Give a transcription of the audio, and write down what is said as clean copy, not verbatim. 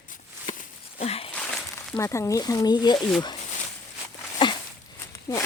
มาทางนี้ทางนี้เยอะอยู่ เนี่ย